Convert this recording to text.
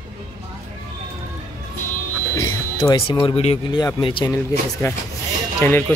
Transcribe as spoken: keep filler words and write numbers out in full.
तो ऐसी मोर वीडियो के लिए आप मेरे चैनल के सब्सक्राइब चैनल को।